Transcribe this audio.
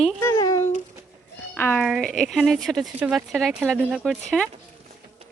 আর এখানে ছোট ছোট বাচ্চারা খেলাধুলা করছে।